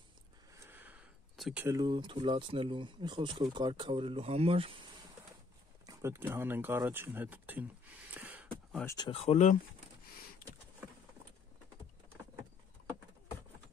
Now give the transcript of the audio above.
Ձգելու, թուլացնելու, մի խոսքով կարգավորելու համար պետք է հանենք առաջին հերթին այս չեխոլը։